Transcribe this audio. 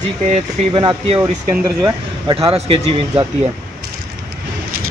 के तकरीबन आती है और इसके अंदर जो है 1800 kg जाती है।